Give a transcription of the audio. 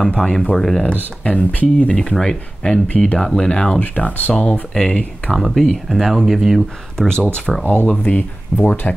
NumPy imported as NP, then you can write np.linalg.solve a comma b, and that'll give you the results for all of the vortex